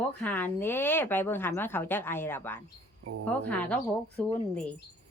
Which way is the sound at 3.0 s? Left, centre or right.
Right.